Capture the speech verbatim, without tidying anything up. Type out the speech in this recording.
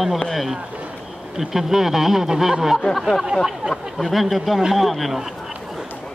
Lei, perché vede, io dovevo, mi vengo a dare una mano, no?